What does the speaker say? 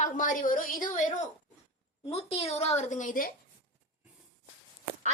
மாதிரி வரும். இது வெறும் 120 ரூபா வருதுங்க இது.